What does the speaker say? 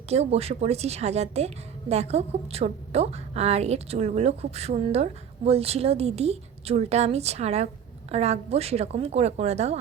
কেউ বসে পড়েছি সাজাতে। দেখো খুব ছোট্ট, আর এর চুলগুলো খুব সুন্দর। বলছিল দিদি চুলটা আমি ছাড়া রাখবো, সেরকম করে করে দাও।